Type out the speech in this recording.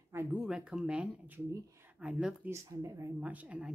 I do recommend, actually. I love this handbag very much, and I